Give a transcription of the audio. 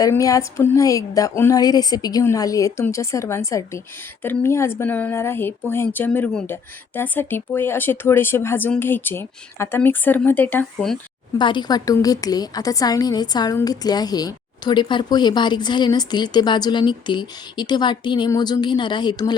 तर मी आज पुन्हा एकदा उन्हाळी रेसिपी घेऊन आली आहे तुमच्या सर्वांसाठी. तर मी आज बनवणार आहे पोह्यांच्या मिरगुंड्या. त्यासाठी पोहे असे थोडेसे भाजून घ्यायचे. आता मिक्सरमध्ये टाकून बारीक वाटून घेतले. आता चाळणीने चाळून घेतले आहे. थोडेफार पोहे बारीक झाले नसतील ते बाजूला निघतील. इथे वाटीने मोजून घेणार आहे. तुम्हाला.